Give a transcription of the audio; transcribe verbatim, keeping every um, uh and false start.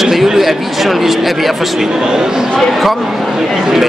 Skrivende avisjournalist er ved at forsvinde. Kom.